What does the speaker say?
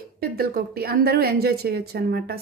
పెద్దలకి ఒకటి, అందరూ ఎంజాయ్ చేయొచ్చు అనమాట.